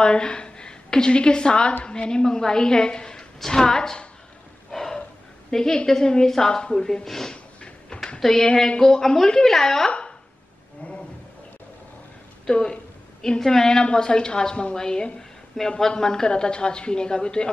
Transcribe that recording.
और खिचड़ी के साथ मैंने मंगवाई है छाछ। देखिए इतने से मेरी सांस फूल रही है। तो ये है गो अमूल की भी लाए हो आप? तो इनसे मैंने ना बहुत सारी छाछ मंगवाई है, मेरा बहुत मन कर रहा था छाछ पीने का भी, तो।